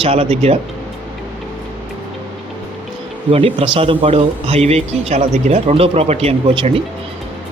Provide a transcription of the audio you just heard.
చాలా దగ్గర. ఇదిగోండి, ప్రసాదంపాడు హైవేకి చాలా దగ్గర, రెండో ప్రాపర్టీ అనుకోవచ్చండి.